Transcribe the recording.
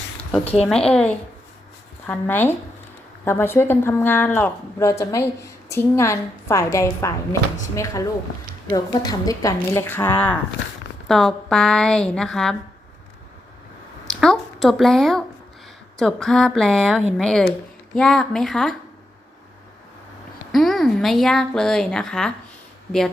โอเคไหมเอ่ย ทันไหม เรามาช่วยกันทำงานหรอก เราจะไม่ทิ้งงานฝ่ายใดฝ่ายหนึ่งใช่ไหมคะลูก เราก็มาทำด้วยกันนี่แหละค่ะ ต่อไปนะคะ เอ้า จบแล้ว จบคาบแล้วเห็นไหมเอ่ย ยากไหมคะ ไม่ยากเลยนะคะ เดี๋ยว